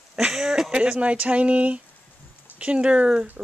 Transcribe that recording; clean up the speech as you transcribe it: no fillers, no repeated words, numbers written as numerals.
Here is my tiny Kinder